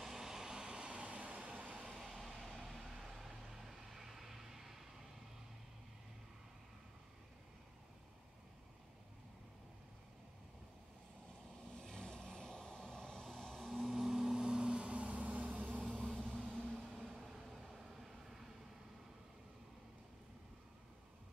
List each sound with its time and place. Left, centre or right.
0.0 s vehicle: centre
0.6 s vehicle: right
0.8 s vehicle: right
2.0 s a sound: centre
3.2 s vehicle: centre
3.5 s vehicle: centre
11.8 s vehicle: left
13.6 s vehicle: centre
13.8 s vehicle: centre
14.8 s vehicle: right
16.0 s vehicle: centre
17.3 s vehicle: centre